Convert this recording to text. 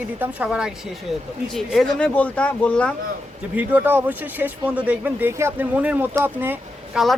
দিতাম, সবার আগে শেষ হয়ে যেত। এই জন্যই বললাম যে ভিডিওটা অবশ্যই শেষ পর্যন্ত দেখবেন, দেখে আপনি মনের মতো আপনি কালার।